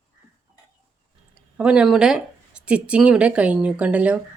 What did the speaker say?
അപ്പോൾ നമ്മുടെ സ്റ്റിച്ചിങ് ഇവിടെ കഴിഞ്ഞു, കണ്ടല്ലോ.